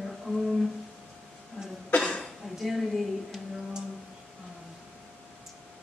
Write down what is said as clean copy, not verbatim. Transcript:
Their own identity and their own.